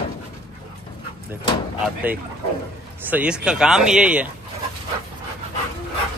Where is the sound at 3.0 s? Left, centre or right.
Centre.